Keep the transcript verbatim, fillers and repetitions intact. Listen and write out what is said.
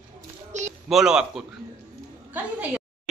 बोलो आप कुछ।